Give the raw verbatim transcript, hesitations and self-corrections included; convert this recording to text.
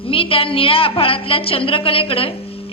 मी त्या निळ्या आभाळातल्या चंद्रकलेकडे.